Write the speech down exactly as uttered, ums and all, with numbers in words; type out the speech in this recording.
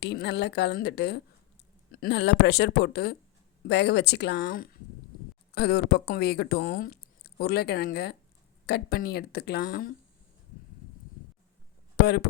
நல்லா கலந்துட்டு நல்லா ப்ரெஷர் போட்டு வேக வச்சுக்கலாம். அது ஒரு பக்கம் வேகட்டும். உருளைக்கிழங்க கட் பண்ணி எடுத்துக்கலாம். பருப்பு.